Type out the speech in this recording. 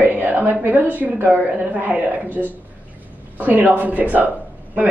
It. I'm like, maybe I'll just give it a go, and then if I hate it, I can just clean it off and fix up my